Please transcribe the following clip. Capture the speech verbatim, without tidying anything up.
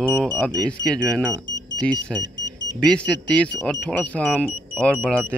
तो अब इसके जो है ना तीस है, बीस से तीस और थोड़ा सा हम और बढ़ाते हैं।